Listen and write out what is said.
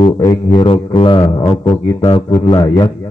Ing Hirokla apa kitabun layang.